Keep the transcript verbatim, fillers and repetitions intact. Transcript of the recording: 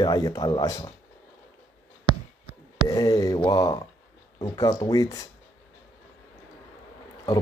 يعيط على العشرة. ايوا و quatre huit.